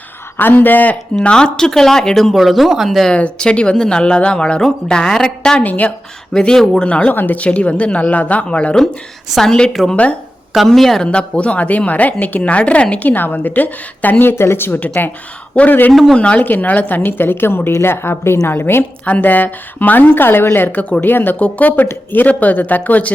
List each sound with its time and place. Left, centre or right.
0.3 s speech: left
1.2 s speech: centre
3.1 s speech: centre
5.6 s a woman's voice: left
6.3 s a woman's voice: centre
7.1 s a woman's voice: left
9.3 s a woman's voice: centre
9.9 s a woman's voice: left
10.7 s a woman's voice: centre
11.0 s a woman's voice: centre
15.9 s a woman's voice: centre
16.1 s a woman's voice: centre
17.0 s speech: left
21.3 s a woman's voice: left